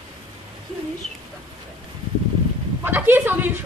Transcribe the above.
Que lixo. Vai daqui, seu lixo!